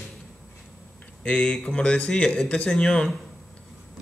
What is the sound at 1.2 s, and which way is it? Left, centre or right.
A man's voice, centre.